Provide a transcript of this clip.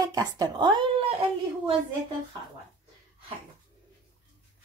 Castor oil اللي هو زيت الخروع. حلو.